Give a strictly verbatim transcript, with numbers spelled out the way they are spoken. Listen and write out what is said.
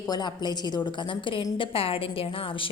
പോലെ അപ്ലൈ ചെയ്ത് കൊടുക്കുക. നമുക്ക് രണ്ട് പാഡിന്റെയാണ് ആവശ്യം.